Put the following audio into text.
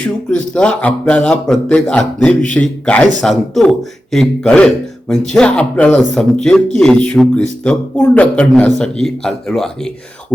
येशू ख्रिस्त आपल्याला प्रत्येक आज्ञेविषयी काय सांगतो हे कळेल, म्हणजे आपल्याला समजेल की येशू ख्रिस्त पूर्ण करण्यासाठी आलेलो आहे.